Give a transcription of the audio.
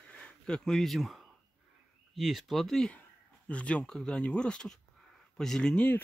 Как мы видим, есть плоды. Ждем, когда они вырастут, позеленеют.